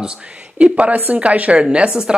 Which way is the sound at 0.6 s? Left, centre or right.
Right.